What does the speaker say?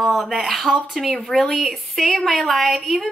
That helped me really save my life even